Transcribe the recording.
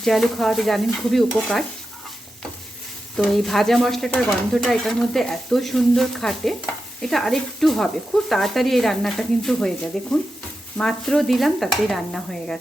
আলু খাওয়াতে জানেন খুবই উপকার। তো এই ভাজা মশলাটার গন্ধটা এটার মধ্যে এত সুন্দর খাটে, এটা আরেকটু হবে, খুব তাড়াতাড়ি এই রান্নাটা কিন্তু হয়ে যায়। দেখুন মাত্র দিলাম তাতেই রান্না হয়ে গেছে।